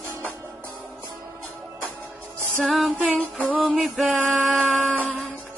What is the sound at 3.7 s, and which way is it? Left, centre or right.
Male singing, centre.